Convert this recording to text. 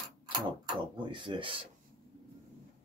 Oh God, what is this?